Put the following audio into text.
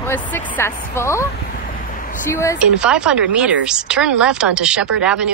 Was successful. She was In 500 meters, turn left onto Sheppard Avenue.